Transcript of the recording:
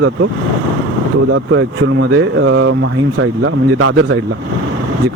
जातो, तो जातो ॲक्च्युअलमध्ये माहीम साईडला, म्हणजे दादर साईडला. जे.